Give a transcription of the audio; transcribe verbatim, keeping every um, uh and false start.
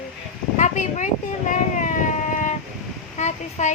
Happy birthday, Lara! Happy five.